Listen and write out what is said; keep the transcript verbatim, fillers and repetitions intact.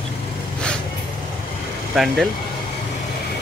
Pandal.